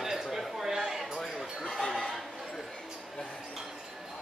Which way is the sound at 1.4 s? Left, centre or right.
Centre.